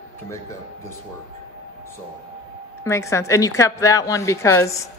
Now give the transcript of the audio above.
to make this work. So. Makes sense. And you kept that one because?